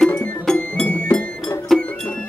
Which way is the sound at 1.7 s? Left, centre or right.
Centre.